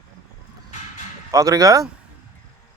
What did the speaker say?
பார்க்குறீங்க.